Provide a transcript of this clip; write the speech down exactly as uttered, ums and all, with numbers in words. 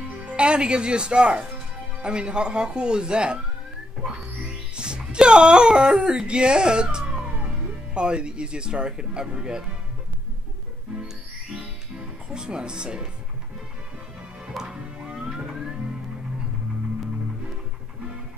And he gives you a star. I mean, how, how cool is that? Star get! Probably the easiest star I could ever get. Of course we want to save.